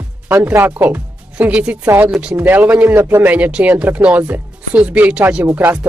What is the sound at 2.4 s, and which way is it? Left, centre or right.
Speech, right.